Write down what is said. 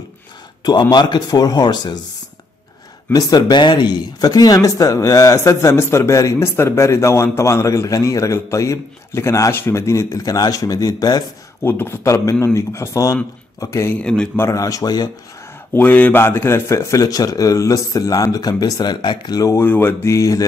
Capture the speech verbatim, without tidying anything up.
To a market for horses. Mister Barry، فاكرين يا مستر يا أساتذة مستر باري؟ مستر باري دون طبعا راجل غني، راجل طيب، اللي كان عايش في مدينة اللي كان عايش في مدينة باث، والدكتور طلب منه انه يجيب حصان، okay، انه يتمرن عليه شوية. وبعد كده فلتشر اللص اللي عنده كان بيسرق الأكل ويوديه.